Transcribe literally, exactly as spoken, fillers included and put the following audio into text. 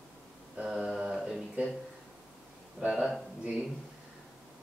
Eh, Eunike, Rara, Zain.